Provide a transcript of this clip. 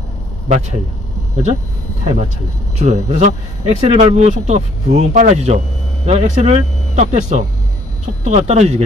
마찰력. 그죠? 타이어 마찰력 줄어요. 그래서 엑셀을 밟으면 속도가 붕 빨라지죠. 엑셀을 딱 뗐어. 속도가 떨어지겠죠.